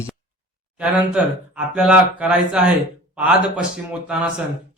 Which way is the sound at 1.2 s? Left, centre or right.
Centre.